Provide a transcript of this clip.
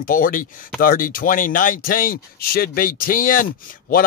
40, 30, 20, 19, should be 10. What